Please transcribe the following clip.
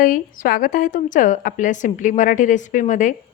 स्वागत आहे तुमचं आपल्या सिम्पली मराठी रेसिपीमध्ये.